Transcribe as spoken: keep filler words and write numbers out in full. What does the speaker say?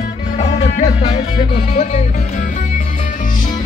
Vamos de fiesta, echen los cohetes.